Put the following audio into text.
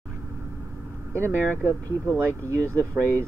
In America, people like to use the phrase,